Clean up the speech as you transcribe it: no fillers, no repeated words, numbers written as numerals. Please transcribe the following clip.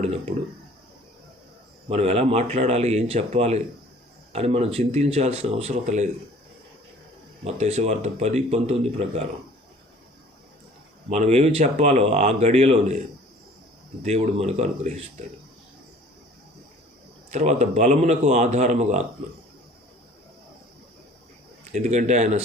మాట్లాడినప్పుడు మనం ఎలా మాట్లాడాలి, ఏం చెప్పాలి అని మనం చింతించాల్సిన అవసరం లేదు. మత్తయి సువార్త 10:19 ప్రకారం మనం ఏమి చెప్పాలో ఆ గడియలోనే దేవుడు మనకు అనుగ్రహిస్తాడు. తర్వాత బలమునకు ఆధారముగా ఆత్మ. ఎందుకంటే ఆయన